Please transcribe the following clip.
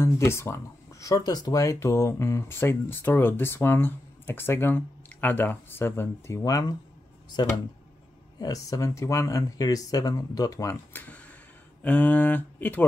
This one. Shortest way to say the story of this one, Hexagon ADA 71, 7, yes, 71, and here is 7.1. It